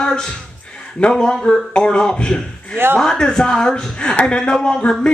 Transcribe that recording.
No longer are an option. Yep. My desires, amen, no longer